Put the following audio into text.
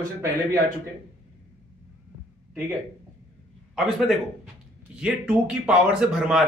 Question पहले भी आ चुके हैं, ठीक है। अब इसमें देखो ये 2 की पावर से भरमार।